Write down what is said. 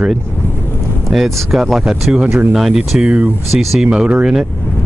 It's got like a 292cc motor in it.